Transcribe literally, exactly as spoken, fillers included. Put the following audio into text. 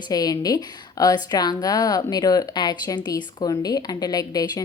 చేయండి. స్ట్రాంగ్గా మీరు యాక్షన్ తీసుకోండి, అంటే లైక్ డెసిషన్.